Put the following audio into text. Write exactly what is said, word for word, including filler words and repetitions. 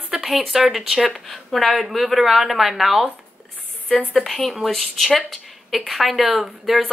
The paint started to chip when I would move it around in my mouth. Since the paint was chipped, it kind of, there's